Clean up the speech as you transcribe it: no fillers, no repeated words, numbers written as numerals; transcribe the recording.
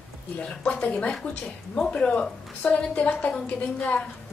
Y la respuesta que más escuché: no, pero solamente basta con que tenga